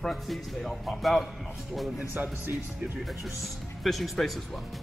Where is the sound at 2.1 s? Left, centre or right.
Right.